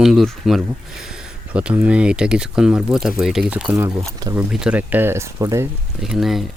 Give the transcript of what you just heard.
লুর মারবো। প্রথমে এটা কিছুক্ষণ মারবো, তারপর এটা কিছুক্ষণ মারবো, তারপর ভিতরে একটা স্পটে এখানে।